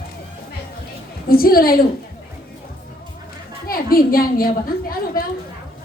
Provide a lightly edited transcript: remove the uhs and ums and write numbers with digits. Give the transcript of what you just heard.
หนูชื่ออะไรลูก แลบลิ้นอย่างเดียวบ่อ่ะไปเอาลูกไปเอา